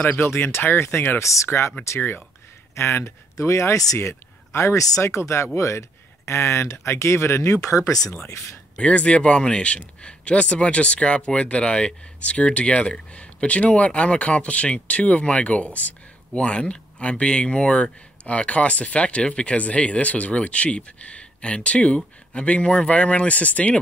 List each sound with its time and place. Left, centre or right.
0.0 s speech: left
0.3 s speech: left
1.2 s speech: left
2.0 s speech: left
2.7 s speech: left
4.7 s speech: left
8.7 s speech: centre